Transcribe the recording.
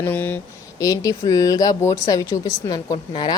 ఏంటి ఫుల్గా బోట్స్ అవి చూపిస్తుంది అనుకుంటున్నారా?